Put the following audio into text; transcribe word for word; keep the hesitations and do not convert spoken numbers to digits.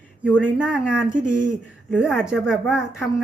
อยู่ในหน้างานที่ดี หรืออาจจะแบบว่าทำ